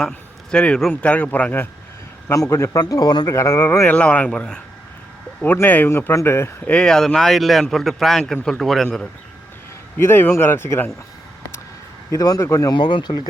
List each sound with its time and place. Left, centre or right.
0.5 s speech: centre
2.3 s a man's voice: left
2.8 s speech: left
3.3 s speech: left
3.8 s speech: centre
5.4 s speech: left
6.7 s speech: centre
10.0 s speech: left
12.1 s a man's voice: left
12.7 s speech: left